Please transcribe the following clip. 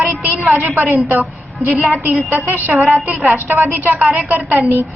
3 वाजेपर्यंत जिल्ह्यातील तसेच शहरातील राष्ट्रवादीच्या कार्यकर्त्यांनी.